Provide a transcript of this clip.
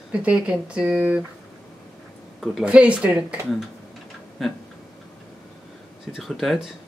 Betekent Good luck. Feestelijk. Ja. Ziet er goed uit.